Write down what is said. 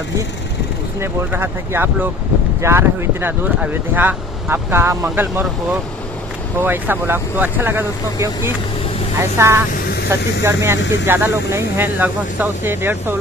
अभी उसने बोल रहा था कि आप लोग जा रहे हो इतना दूर अयोध्या, आपका मंगलमय हो ऐसा बोला। तो अच्छा लगा दोस्तों, क्योंकि ऐसा छत्तीसगढ़ में यानी कि ज़्यादा लोग नहीं हैं, लगभग 100 से 150।